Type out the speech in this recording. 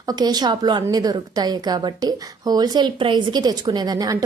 ఒకే షాప్లో అన్నీ దొరుకుతాయి కాబట్టి హోల్సేల్ ప్రైస్కి తెచ్చుకునేదాన్ని. అంటే.